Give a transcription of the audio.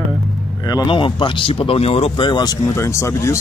Ela não participa da União Europeia, eu acho que muita gente sabe disso.